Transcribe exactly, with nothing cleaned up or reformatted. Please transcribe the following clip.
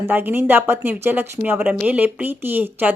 ಬಂದಾಗಿನಿಂದ ಪತ್ನಿ ವಿಜಯಲಕ್ಷ್ಮಿ ಅವರ ಮೇಲೆ ಪ್ರೀತಿ ಹೆಚ್ಚಾದ.